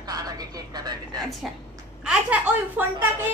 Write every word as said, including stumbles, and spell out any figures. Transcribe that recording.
আচ্ছা আচ্ছা, ওই ফোনটাকে।